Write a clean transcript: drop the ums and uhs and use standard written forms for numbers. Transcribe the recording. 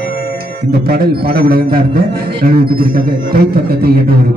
இந்த பாடல் பாடக்கூடாதுன்னு தான் இருந்தேன். நடுவில் தைப்பக்கத்தை என்ற ஒரு.